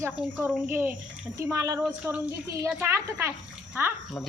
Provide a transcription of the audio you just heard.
तिच्याकडून करून घे आणि ती मला रोज करून देते, याचा अर्थ काय? हा. मग.